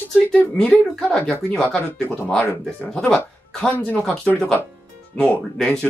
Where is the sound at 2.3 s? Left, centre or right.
Centre.